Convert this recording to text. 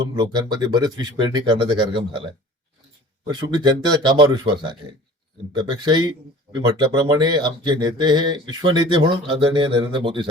लोकांमध्ये बरेच विषपेरणी करण्याचा कार्यक्रम झाला आहे, पण शेवटी जनतेचा कामावर विश्वास आहे. त्यापेक्षाही मी म्हटल्याप्रमाणे आमचे नेते हे विश्वनेते म्हणून आदरणीय नरेंद्र मोदी.